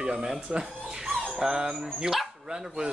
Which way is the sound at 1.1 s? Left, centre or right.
Centre.